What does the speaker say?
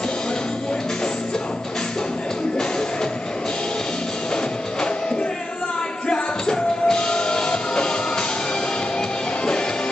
Play like I do.